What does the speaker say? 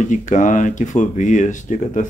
Λογικά και φοβίες και.